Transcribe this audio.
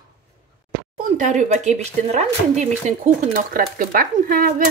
Und darüber gebe ich den Rand, indem ich den Kuchen noch gerade gebacken habe.